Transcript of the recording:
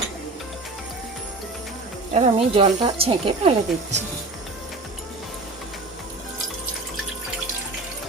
এবার আমি জলটা ছেঁকে ফেলে দিচ্ছি।